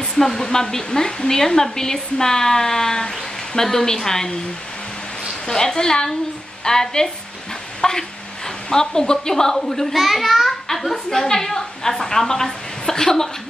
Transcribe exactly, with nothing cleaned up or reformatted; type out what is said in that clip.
Mab mabi ma, ano yun? Mabilis ma madumihan. So, eto lang. Uh, this, parang mga pugot yung mga ulo natin. Pero, Atlas na kayo. Ah, sa kama ka. Sa kama ka.